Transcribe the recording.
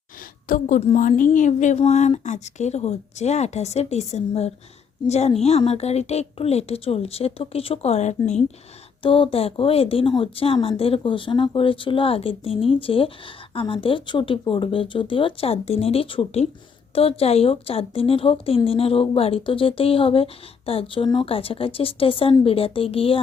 তো good morning everyone, আজকের হচ্ছে 28শে ডিসেম্বর। জানি আমার গাড়িটা একটু লেটে চলছে, তো কিছু করার নেই। তো দেখো, এদিন হচ্ছে আমাদের ঘোষণা করেছিল আগের দিনই যে আমাদের ছুটি পড়বে, যদিও 4 দিনেরই ছুটি। তো যাই হোক, 4 দিনের হোক 3 দিনের হোক, বাড়ি তো যেতেই হবে। তার জন্য কাছাকাছি স্টেশন বিড়াতে গিয়ে।